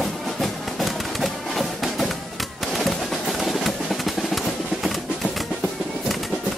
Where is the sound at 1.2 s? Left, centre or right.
Centre.